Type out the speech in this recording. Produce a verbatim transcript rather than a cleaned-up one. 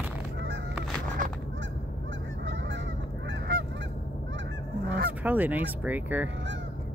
Well, it's probably an icebreaker.